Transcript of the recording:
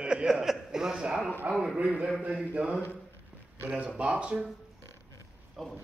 Yeah. And like I said, I don't agree with everything he's done, but as a boxer, oh my.